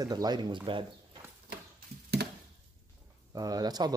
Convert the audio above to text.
The lighting was bad. That's all the